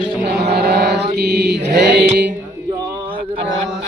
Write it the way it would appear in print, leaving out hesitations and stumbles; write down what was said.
महाराज की जय.